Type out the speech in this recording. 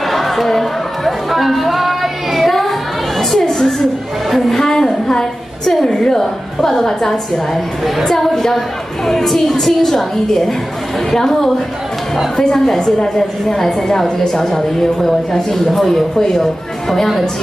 对，刚刚确实是很嗨很嗨，所以很热，我把头发扎起来，这样会比较清爽一点。然后非常感谢大家今天来参加我这个小小的音乐会，我相信以后也会有同样的机。